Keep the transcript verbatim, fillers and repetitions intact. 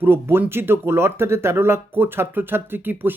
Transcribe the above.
পুরো বঞ্চিত করলো। অর্থাৎ তেরো লক্ষ ছাত্রছাত্রী কি?